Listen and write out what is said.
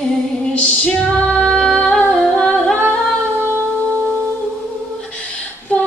Show.